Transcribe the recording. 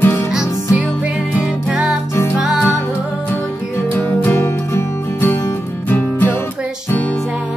I'm stupid enough to follow you. No questions asked.